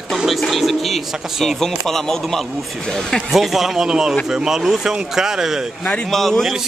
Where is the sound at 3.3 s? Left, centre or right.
Centre.